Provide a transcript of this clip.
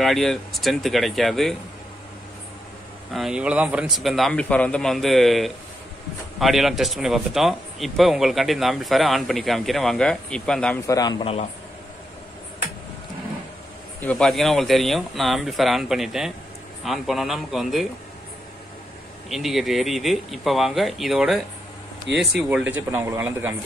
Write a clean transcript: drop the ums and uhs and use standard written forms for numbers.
Audio strength கிடைக்காது. இவ்வளோ தான் ஃப்ரெண்ட்ஸ். இப்போ இந்த ஆம்பிளிஃபயர் வந்து நம்ம வந்து ஆடியோலாம் டெஸ்ட் பண்ணி பார்த்துட்டோம். இப்போ உங்களுக்காண்டி இந்த ஆம்பிளிஃபயரை ஆன் பண்ணி காமிக்கிறேன். வாங்க இப்போ அந்த ஆம்பிளிஃபயரை ஆன் பண்ணலாம். இப்போ பார்த்தீங்கன்னா உங்களுக்கு தெரியும், நான் ஆம்பிளிஃபயர் ஆன் பண்ணிட்டேன். ஆன் பண்ணோன்னா நமக்கு வந்து இண்டிகேட்டர் எரியுது. இப்போ வாங்க இதோட ஏசி வோல்டேஜ் இப்போ நான் உங்களுக்கு அளந்து காமிக்கிறேன்.